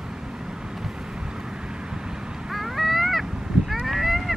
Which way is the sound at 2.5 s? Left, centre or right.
Centre.